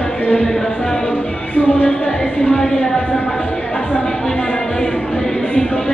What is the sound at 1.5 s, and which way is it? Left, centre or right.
Music, left.